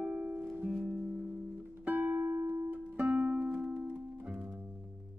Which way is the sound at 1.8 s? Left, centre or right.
Right.